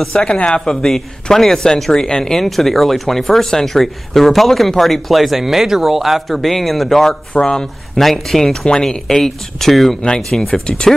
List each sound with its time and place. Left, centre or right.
0.1 s speech: centre
7.3 s speech: centre
7.9 s speech: centre